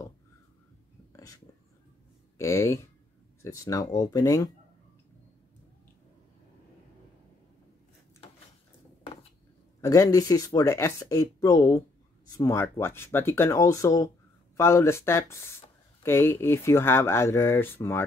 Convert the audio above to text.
Okay, so it's now opening. Again, this is for the S8 Pro smartwatch, but you can also follow the steps, okay, if you have other